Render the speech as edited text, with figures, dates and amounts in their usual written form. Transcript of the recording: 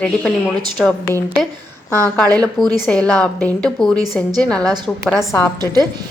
Ready பண்ணி முடிச்சிட்டோம் அப்படின்ட்டு காலையில் பூரி செய்யலாம் அப்படின்ட்டு பூரி செஞ்சு நல்லா சூப்பராக சாப்பிட்டுட்டு.